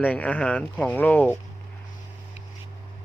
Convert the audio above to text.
หล่งอาหารของโลก